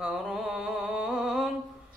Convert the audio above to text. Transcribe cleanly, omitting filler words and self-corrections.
Haram.